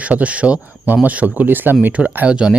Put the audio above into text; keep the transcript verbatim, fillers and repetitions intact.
সদস্য মোহাম্মদ শফিকুল ইসলাম মিঠুর আয়োজনে।